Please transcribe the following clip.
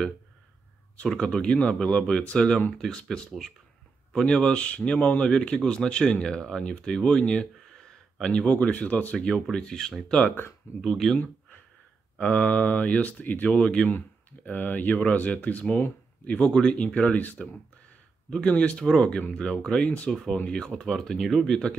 Córka Dugina byłaby celem tych specsłużb, ponieważ nie ma ona wielkiego znaczenia ani w tej wojnie, ani w ogóle w sytuacji geopolitycznej. Tak, Dugin jest ideologiem eurazjatyzmu i w ogóle imperialistą. Dugin jest wrogiem dla Ukraińców, on ich otwarcie nie lubi, tak.